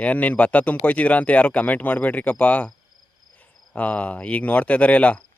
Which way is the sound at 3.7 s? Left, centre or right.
Left.